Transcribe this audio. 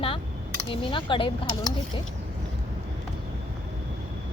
ना हे मी ना कढईत घालून घेते.